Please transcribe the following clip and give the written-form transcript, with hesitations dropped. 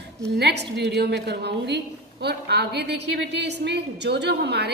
Next video में करवाऊंगी। और आगे देखिए बेटे, इसमें जो जो हमारे